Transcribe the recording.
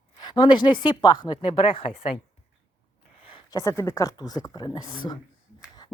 Ну вони ж не всі пахнуть, не брехай, Сань. Зараз я тобі картузик принесу.